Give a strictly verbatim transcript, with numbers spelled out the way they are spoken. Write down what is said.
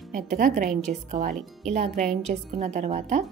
మెత్తగా గ్రైండ్ చేసుకోవాలి. ఇలా గ్రైండ్ చేసుకున్న తర్వాత